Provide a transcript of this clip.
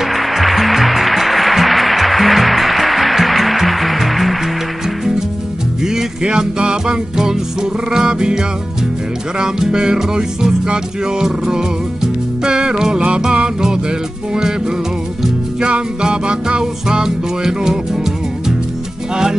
Y que andaban con su rabia el gran perro y sus cachorros, pero la mano del pueblo ya andaba causando enojo.